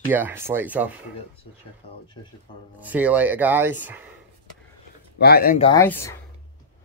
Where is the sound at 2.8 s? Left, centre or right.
Centre.